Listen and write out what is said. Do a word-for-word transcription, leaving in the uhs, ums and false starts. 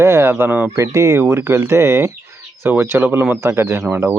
అతను పెట్టి ఊరికి వెళ్తే సో వచ్చే లోపల మొత్తం కట్ చేసాను అనమాట.